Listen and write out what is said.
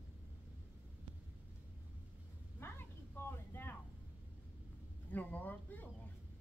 Mine keep falling down. You don't know how to build one.